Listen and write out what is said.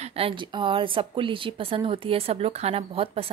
और सबको लीची पसंद होती है, सब लोग खाना बहुत पसंद।